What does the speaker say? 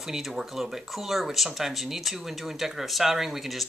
If we need to work a little bit cooler, which sometimes you need to when doing decorative soldering, we can just